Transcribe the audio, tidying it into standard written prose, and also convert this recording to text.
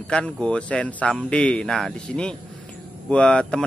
Gosen Someday. Nah, di sini buat teman.